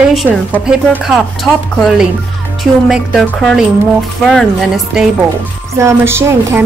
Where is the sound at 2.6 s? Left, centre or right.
Centre.